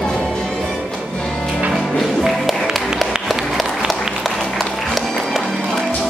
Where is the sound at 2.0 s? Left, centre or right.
Centre.